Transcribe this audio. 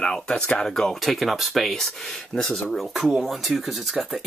Out. That's got to go, taking up space. And this is a real cool one too because it's got the